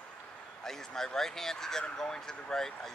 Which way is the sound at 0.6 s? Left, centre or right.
Centre.